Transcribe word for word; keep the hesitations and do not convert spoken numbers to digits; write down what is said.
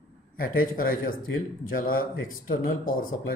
Attach करायचे असतील, ज्याला external power supply.